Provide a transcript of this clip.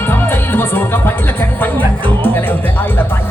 ทำใจบ่สู้กับไผและแข่งไปอยากดูก็แล้วแต่ไอ้ละไต